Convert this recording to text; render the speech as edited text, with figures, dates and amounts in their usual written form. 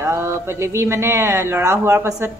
পল্লৱী মানে ল'ৰা হোৱাৰ পাছত।